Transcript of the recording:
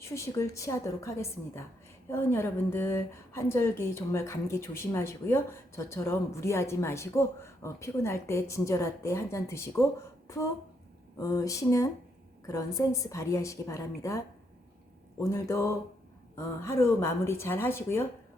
휴식을 취하도록 하겠습니다. 회원 여러분들 환절기 정말 감기 조심하시고요. 저처럼 무리하지 마시고 피곤할 때 진저라떼 한 잔 드시고 푹 쉬는 그런 센스 발휘하시기 바랍니다. 오늘도 하루 마무리 잘 하시고요.